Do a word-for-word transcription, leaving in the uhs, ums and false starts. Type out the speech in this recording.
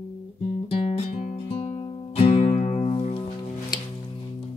(no speech)